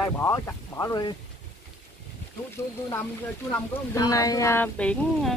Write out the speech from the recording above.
Bỏ chặt bỏ rồi. Chú Năm có Hôm nay biển.